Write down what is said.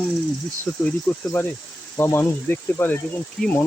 দৃশ্য তৈরি করতে পারে বা মানুষ দেখতে পারে। দেখুন কি।